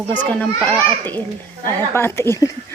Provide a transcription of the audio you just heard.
Hugas ka ng paa, Ate Il. Ay, paa, Ate Il.